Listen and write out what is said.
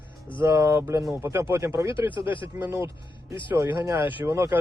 За, блін, ну, потім провітрюється 10 минут, і все, і ганяєш. І воно каже.